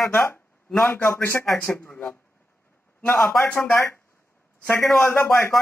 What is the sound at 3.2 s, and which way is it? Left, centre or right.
Speech, centre.